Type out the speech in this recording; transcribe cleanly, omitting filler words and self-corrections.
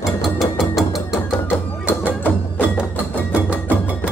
(no speech)